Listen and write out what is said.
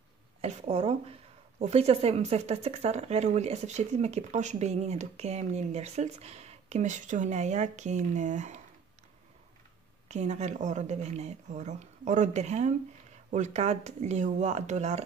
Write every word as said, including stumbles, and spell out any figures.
ألف اورو، وفايته مصيفطات أكثر، غير هو للأسف الشديد ما كيبقاوش باينين هادوك كاملين اللي رسلت. كما شفتوا هنايا كاين كاين غير الاورو دابا هنايا الاورو، اورو الدرهم، وال C A D اللي هو الدولار.